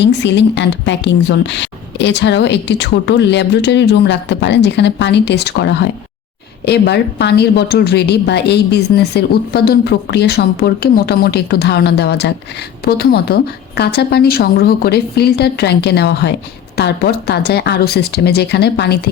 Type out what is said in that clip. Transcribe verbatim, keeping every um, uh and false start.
Sealing and packing zone. এছাড়াও একটি ছোট ল্যাবরেটরি রুম রাখতে পারেন, যেখানে পানি টেস্ট করা হয়। এবার পানির বোতল রেডি বা এই বিজনেসের উৎপাদন প্রক্রিয়া সম্পর্কে মোটামুটি একটু ধারণা দেওয়া যাক। প্রথমত, কাঁচা পানি সংগ্রহ করে ফিল্টার ট্যাঙ্কে নেওয়া হয়। তারপর তা যায় আরও সিস্টেমে, যেখানে পানি থেকে।